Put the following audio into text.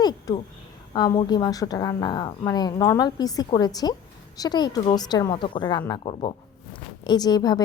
একটু মুরগির মাংসটা রান্না, মানে নর্মাল পিসই করেছি, সেটাই একটু রোস্টের মতো করে রান্না করব। এই যে এইভাবে।